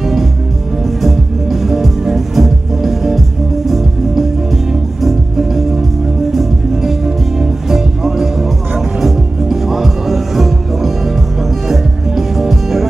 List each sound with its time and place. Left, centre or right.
0.8 s music: centre